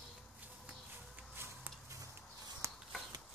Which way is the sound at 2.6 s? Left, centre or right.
Right.